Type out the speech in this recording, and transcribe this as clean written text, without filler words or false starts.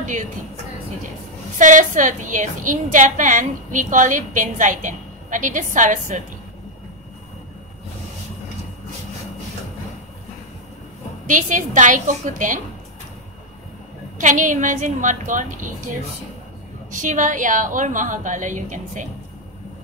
Do you think it is? Saraswati, yes. In Japan, we call it Benzaiten, but it is Saraswati. This is Daikokuten. Can you imagine what god it is? Shiva, yeah, or Mahakala, you can say.